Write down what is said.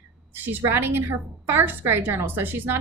She's writing in her first grade journal, so she's not